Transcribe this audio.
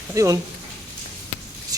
Ayun.